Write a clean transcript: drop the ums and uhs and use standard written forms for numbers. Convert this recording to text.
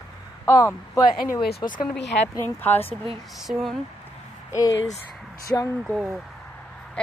But anyways, what's gonna be happening possibly soon is Jungle.